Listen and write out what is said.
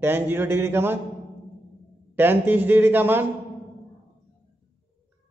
Tan 0 degree का मान, tan 30 degree का मान।